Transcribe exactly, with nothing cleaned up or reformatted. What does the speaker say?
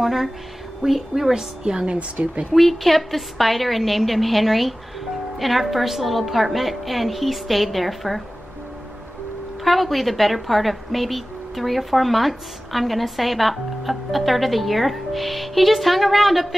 Corner. We, we were young and stupid. We kept the spider and named him Henry in our first little apartment, and he stayed there for probably the better part of maybe three or four months. I'm gonna say about a, a third of the year. He just hung around up there.